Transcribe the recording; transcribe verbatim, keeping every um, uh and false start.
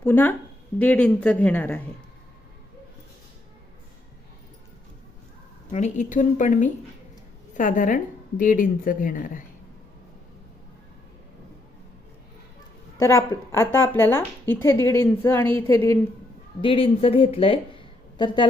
पुन्हा दीड इंच घेणार आहे आणि इथून पण मी साधारण दीड इंच घेणार आहे. तर आप आता आपल्याला इथे दीड इंच आणि इथे दीड दीड इंच घेतलंय, तर त्याला.